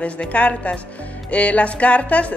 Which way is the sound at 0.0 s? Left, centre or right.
Left.